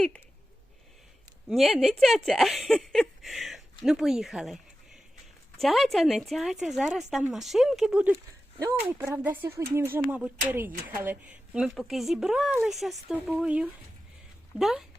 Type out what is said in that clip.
Ні, не цяця. Ну, поїхали. Цяця, не цяця, зараз там машинки будуть. Ну, і правда, сьогодні вже, мабуть, переїхали. Ми поки зібралися з тобою. Да?